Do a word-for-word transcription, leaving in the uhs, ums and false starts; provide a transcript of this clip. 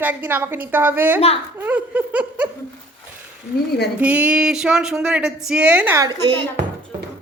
একদিন আমাকে নিতে হবে। না। Mini vanity. ভীষণ সুন্দর এটা চেন আর এই।